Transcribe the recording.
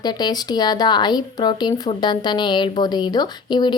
ಟೇಸ್ಟಿಯಾದ high protein food ಅಂತಲೇ ಹೇಳ್ಬೋದು ಇದು. ಈ ವಿಡಿಯೋ.